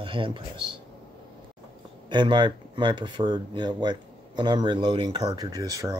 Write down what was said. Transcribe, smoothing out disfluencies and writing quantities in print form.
Hand press. And my preferred, you know, what when I'm reloading cartridges for